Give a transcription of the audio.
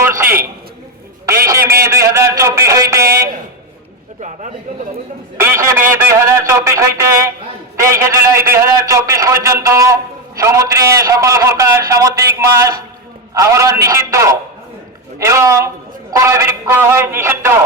করছি। 20শে মে 2024 হইতে 20শে মে 2024 হইতে 23শে জুলাই 2024 পর্যন্ত সমুদ্রে সকল প্রকার সামুদ্রিক মাছ আহরণ নিষিদ্ধ এবং ক্রয় বিক্রয় নিষিদ্ধ।